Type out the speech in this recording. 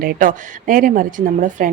കേട്ടോ. നേരെ മറിച്ച് നമ്മുടെ ഫ്രണ്ട്.